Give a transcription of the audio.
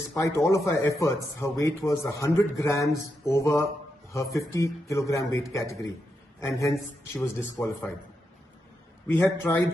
Despite all of our efforts, her weight was 100 grams over her 50 kilogram weight category, and hence she was disqualified. We had tried